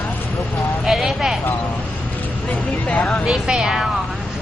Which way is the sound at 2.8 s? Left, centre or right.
Left.